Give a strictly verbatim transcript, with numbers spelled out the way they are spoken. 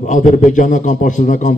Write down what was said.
Ադրբեջանական պաշտոնական։